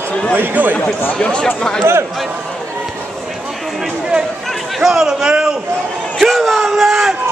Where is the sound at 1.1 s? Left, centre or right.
Centre.